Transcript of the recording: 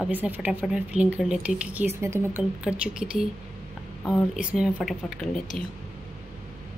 अब इसमें फटाफट मैं फिलिंग कर लेती हूँ, क्योंकि इसमें तो मैं कल कर चुकी थी और इसमें मैं फटाफट कर लेती हूँ।